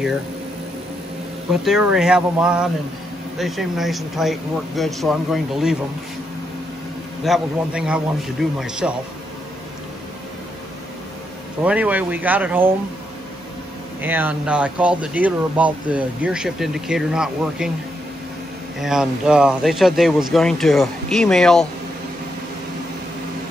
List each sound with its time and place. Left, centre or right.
1.5 s speech: centre
7.2 s speech: centre
11.6 s speech: centre
14.0 s speech: centre
18.8 s speech: centre